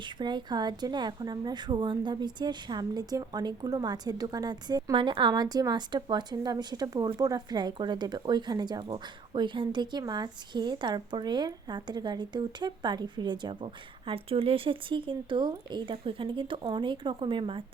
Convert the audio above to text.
Fish fry খাওয়ার জন্য এখন আমরা সুগন্ধা বিচের সামনে যে অনেকগুলো মাছের দোকান আছে, মানে আমার যে মাছটা পছন্দ আমি সেটা বলবো, ওরা ফ্রাই করে দেবে, ওইখানে যাব। ওইখান থেকে মাছ খেয়ে তারপরে রাতের গাড়িতে উঠে বাড়ি ফিরে যাব। আর চলে এসেছি কিন্তু এই দেখো, এখানে কিন্তু অনেক রকমের মাছ।